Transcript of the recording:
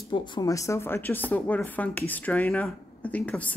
Bought for myself. I just thought, what a funky strainer. I think I've